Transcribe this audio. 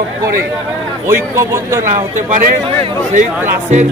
করে ঐক্যবদ্ধ না হতে পারে, সেই ত্রাসের।